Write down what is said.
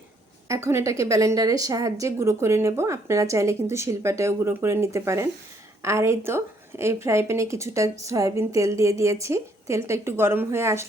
এখন এটাকে ব্লেন্ডারের সাহায্যে গুঁড়ো করে নেব। আপনারা চাইলে কিন্তু শিলপাটায়ও গুঁড়ো করে নিতে পারেন। আর এই তো এই ফ্রাই প্যানে কিছুটা সয়াবিন তেল দিয়ে দিয়েছি। তেলটা একটু গরম হয়ে আসলে।